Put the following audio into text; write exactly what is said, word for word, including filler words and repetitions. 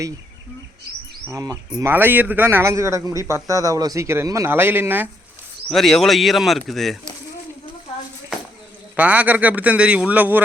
ஆமாம், மழை ஈரத்துக்கெல்லாம் நனைஞ்சு கிடக்க முடியும், பத்தாது அவ்வளோ சீக்கிரம். இனிமேல் நனையில என்ன வேறு எவ்வளோ ஈரமாக இருக்குது பார்க்கறக்கு அப்படித்தான் தெரியும். உள்ள பூரா.